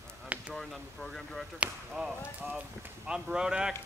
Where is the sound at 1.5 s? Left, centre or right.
Centre.